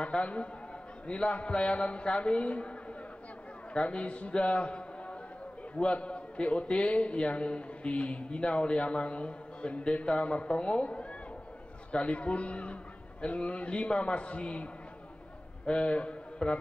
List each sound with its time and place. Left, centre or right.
0.0 s a man's voice: left